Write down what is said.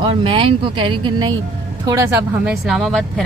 और मैं इनको कह रही हूँ कि नहीं, थोड़ा सा अब हमें इस्लामाबाद।